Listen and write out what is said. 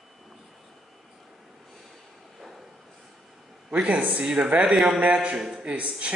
We can see the value matrix is